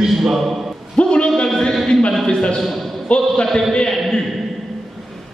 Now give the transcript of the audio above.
Vous voulez organiser une manifestation. Oh, tutatembea nu.